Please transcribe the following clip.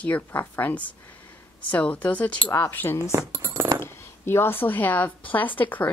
Your preference. So those are two options. You also have plastic.